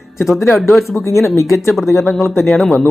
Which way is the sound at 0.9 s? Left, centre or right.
Left.